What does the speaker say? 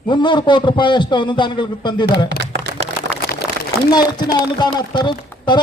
300 ಕೋಟಿ ರೂಪಾಯಿಯಷ್ಟು ಅನುದಾನಗಳು ತಂದಿದ್ದಾರೆ. ಇನ್ನ ಹೆಚ್ಚಿನ ಅನುದಾನ.